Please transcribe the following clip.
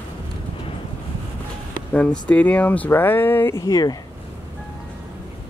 Then the stadium's right here.